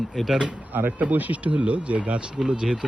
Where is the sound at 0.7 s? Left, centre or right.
Right.